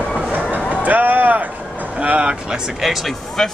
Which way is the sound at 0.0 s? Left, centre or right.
Centre.